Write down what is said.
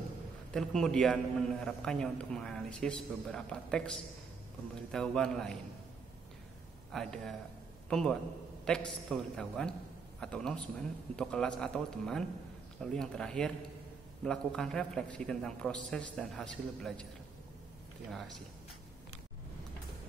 Dan kemudian menerapkannya untuk menganalisis beberapa teks pemberitahuan lain. Ada pembuat teks pemberitahuan atau announcement untuk kelas atau teman. Lalu yang terakhir, melakukan refleksi tentang proses dan hasil belajar. Terima kasih.